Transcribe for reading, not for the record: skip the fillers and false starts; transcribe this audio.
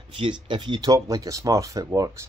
If you talk like a Smurf, it works.